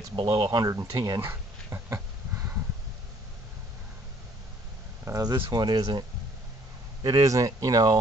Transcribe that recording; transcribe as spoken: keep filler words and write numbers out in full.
Below a hundred and ten. Uh, this one isn't. It isn't, you know,